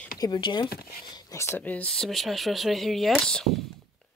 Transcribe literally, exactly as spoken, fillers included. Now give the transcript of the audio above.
Paper Jam. Next up is Super Smash Bros. For three D S.